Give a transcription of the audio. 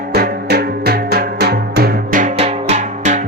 (no speech)